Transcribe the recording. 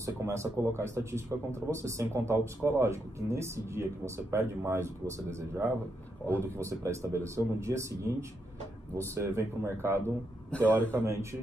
Você começa a colocar a estatística contra você, sem contar o psicológico, que nesse dia que você perde mais do que você desejava, ou do que você pré-estabeleceu, no dia seguinte, você vem para o mercado, teoricamente,